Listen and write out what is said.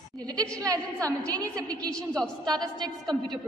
Analytics relies on simultaneous applications of statistics, computer